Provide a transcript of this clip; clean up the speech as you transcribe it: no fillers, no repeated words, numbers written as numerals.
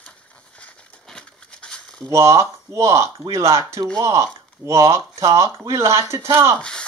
Walk, walk, we like to walk. Walk, talk, we like to talk.